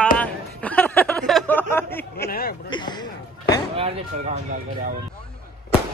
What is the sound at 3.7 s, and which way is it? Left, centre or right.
Speech, centre.